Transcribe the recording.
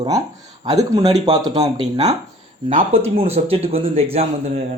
அதுக்கு முன்னாடி பார்த்துட்டோம் அப்படின்னா 43 சப்ஜெக்ட்டுக்கு வந்து இந்த எக்ஸாம் வந்து.